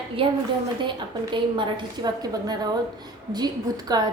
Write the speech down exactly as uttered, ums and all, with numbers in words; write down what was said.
या व्हिडिओमध्ये आपण काही मराठीची वाक्य बघणार आहोत जी भूतकाळात.